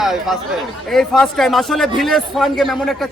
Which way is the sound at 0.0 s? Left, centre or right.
Centre.